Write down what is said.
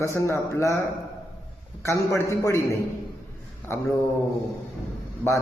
कसन आपला कान पडती पडी नाही. आपलो.